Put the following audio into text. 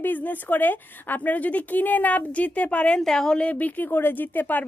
Business করে। আপনারা যদি কিনে না জিততে পারেন তাহলে বিক্রি করে জিততে পারবেন।